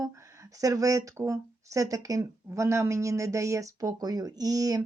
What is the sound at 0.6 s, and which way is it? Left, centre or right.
Speech, right.